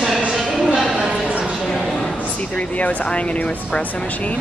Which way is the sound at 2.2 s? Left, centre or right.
Left.